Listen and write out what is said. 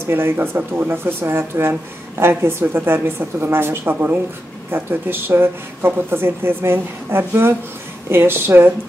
Béla igazgató úrnak köszönhetően elkészült a természettudományos laborunk, kettőt is kapott az intézmény ebből, és